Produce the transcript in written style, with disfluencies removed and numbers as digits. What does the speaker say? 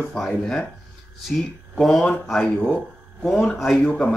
File है सी cone IO। Cone IO का।